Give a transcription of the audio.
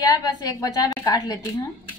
यार बस एक बचा मैं काट लेती हूँ।